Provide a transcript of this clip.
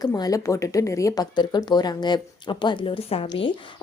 மாலை போட்டுட்டு நிறைய பக்தர்கள் போகிறாங்க. அப்போ அதில் ஒரு சாமி.